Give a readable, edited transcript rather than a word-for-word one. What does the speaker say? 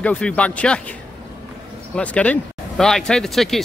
Go through bag check. Let's get in. Right, take the tickets.